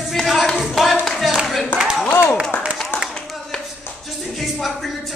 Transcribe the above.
I was desperate. Whoa! My lips, just in case my fingertips.